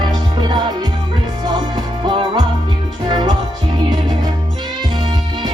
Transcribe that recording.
With a new resolve for a future of cheer.